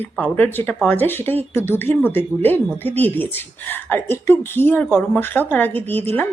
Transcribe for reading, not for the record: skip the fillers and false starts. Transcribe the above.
Powder যেটা পাওয়া যায় সেটাই একটু দুধের মধ্যে গুলে এর মধ্যে দিয়ে দিয়েছি। আর একটু ঘি আর গরম মশলাও তার আগে দিয়ে দিলাম।